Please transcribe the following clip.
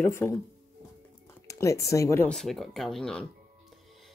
Beautiful. Let's see what else we got going on.